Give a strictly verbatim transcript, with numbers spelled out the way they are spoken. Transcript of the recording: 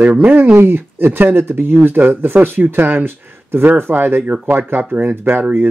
They were mainly intended to be used uh, the first few times to verify that your quadcopter and its battery